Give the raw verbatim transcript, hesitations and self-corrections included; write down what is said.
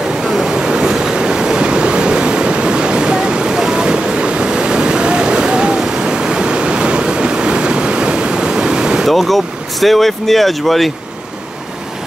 Don't go, stay away from the edge, buddy.